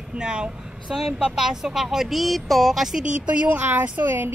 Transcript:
Now, so ngayon papasok ako dito kasi dito yung aso eh.